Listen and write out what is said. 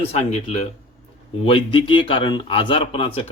सांगितलं, वैद्यकीय कारण, आजारपणाचं.